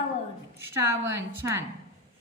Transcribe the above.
श्रावण. छान.